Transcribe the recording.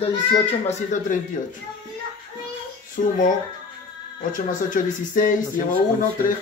118 más 138. Sumo 8 más 8, 16, llevo 1, 3,